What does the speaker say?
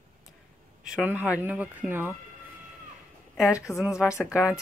Şuranın haline bakın ya. Eğer kızınız varsa garanti.